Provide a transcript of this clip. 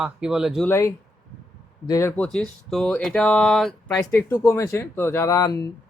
কি বলে জুলাই 2025। তো এটা প্রাইসটা একটু কমেছে। তো যারা